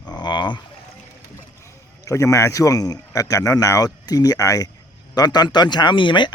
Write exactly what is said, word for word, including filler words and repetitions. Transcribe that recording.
อ๋อ เขาจะมาช่วงอากาศหนาวๆที่มีไอ ตอนตอนตอนเช้ามีไหม